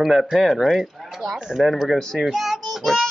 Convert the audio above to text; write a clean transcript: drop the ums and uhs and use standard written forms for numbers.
From that pan, right? Yes. And then we're going to see what.